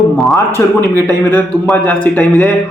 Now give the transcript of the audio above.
March ವರೆಗೂ ನಿಮಗೆ time ಇರುತ್ತೆ, ತುಂಬಾ ಜಾಸ್ತಿ ಟೈಮ್ ಇದೆ.